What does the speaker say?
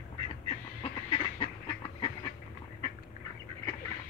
(no speech)